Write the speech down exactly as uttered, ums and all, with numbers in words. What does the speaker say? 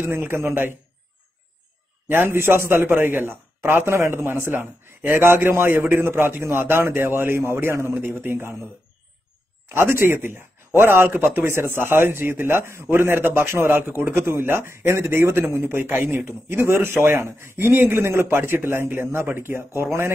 നിങ്ങൾക്ക് എന്തുണ്ടായി? ഞാൻ വിശ്വാസം തള്ളി പറയുകയല്ല. പ്രാർത്ഥന വേണ്ടത് മനസ്സിലാണ്. ഏകാഗ്രമായി എവിടെ ഇരുന്ന് പ്രാർത്ഥിക്കുന്നു അതാണ് ദേവാലയം, അവിടെയാണ് നമ്മൾ ദൈവത്തെയും കാണുന്നത്. അത് ചെയ്യത്തില്ല. ഒരാൾക്ക് പത്ത് പൈസയുടെ സഹായം ചെയ്യത്തില്ല, ഒരു നേരത്തെ ഭക്ഷണം ഒരാൾക്ക് കൊടുക്കത്തുമില്ല. എന്നിട്ട് ദൈവത്തിന് മുന്നിൽ പോയി കൈ നീട്ടുന്നു. ഇത് വെറും ഷോയാണ്. ഇനിയെങ്കിലും നിങ്ങൾ പഠിച്ചിട്ടില്ല എങ്കിൽ എന്നാ പഠിക്കുക? കൊറോണയെ.